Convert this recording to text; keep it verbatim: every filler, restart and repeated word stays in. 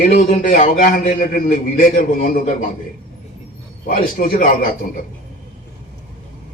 Fail అవుతుంటే అవగాహన లేనటువంటి విలేకరులు కొంతమంది ఉంటారు మనకి. వాళ్ళు ఇష్టం వచ్చి వాళ్ళు రాస్తుంటారు.